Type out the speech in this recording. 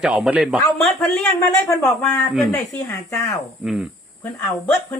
จะออกมาเล่นบ่ เอาเมิดเพิ่นเลี้ยงมาเลยเพิ่นบอกว่าเพิ่นได้สี่หาเจ้า อืม เพิ่นเอาเบิดเพิ่น